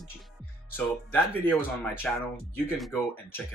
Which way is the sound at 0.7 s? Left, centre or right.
Centre.